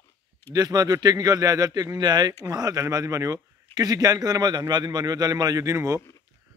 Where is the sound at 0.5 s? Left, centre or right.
Right.